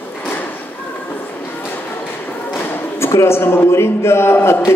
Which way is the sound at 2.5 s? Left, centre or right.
Left.